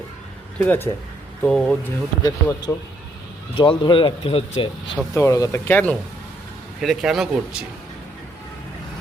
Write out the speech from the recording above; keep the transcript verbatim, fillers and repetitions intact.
ঠিক আছে? তো যেহেতু দেখতে পাচ্ছ জল ধরে রাখতে হচ্ছে, সবথেকে বড় কথা কেন এটা কেন করছি?